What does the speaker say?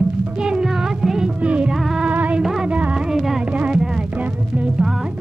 என் ஆசை தீராய் வாராய் ராஜா ராஜா நீ.